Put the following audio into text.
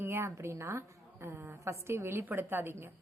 அப்படின்னா ஃபஸ்ட்டே வெளிப்படுத்தாதீங்க.